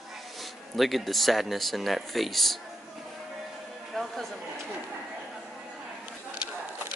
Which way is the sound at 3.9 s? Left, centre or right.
Centre.